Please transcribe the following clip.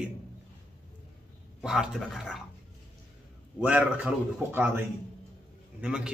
Waxaa artiba ka raaca weerar kale wuxuu ku qaaday nimankii.